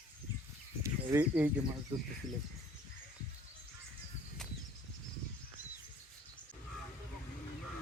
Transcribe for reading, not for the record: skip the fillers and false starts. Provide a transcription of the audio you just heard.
এই যে মাছ ধরতেছিল।